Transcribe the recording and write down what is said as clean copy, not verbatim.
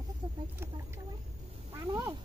Bán hết.